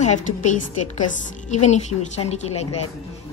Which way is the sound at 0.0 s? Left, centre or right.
Centre.